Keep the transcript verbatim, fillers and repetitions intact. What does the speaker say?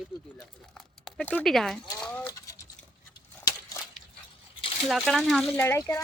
તૂટી જાય. લાકડાને સામે લડાઈ કરવા.